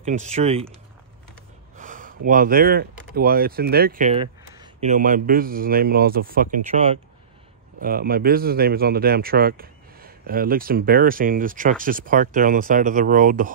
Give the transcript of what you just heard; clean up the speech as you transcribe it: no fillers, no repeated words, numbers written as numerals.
fucking street while it's in their care. You know, my business name and all is a fucking truck. My business name is on the damn truck. It looks embarrassing. This truck's just parked there on the side of the road. The